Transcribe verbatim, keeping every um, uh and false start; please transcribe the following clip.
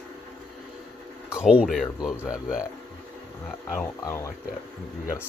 Cold air blows out of that. I, I don't I don't like that. We got a